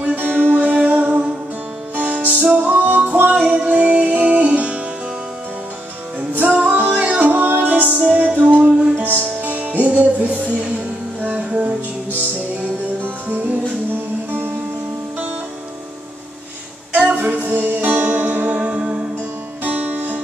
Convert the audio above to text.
Within well, so quietly, and though you hardly said the words, in everything I heard you say them clearly. Ever there.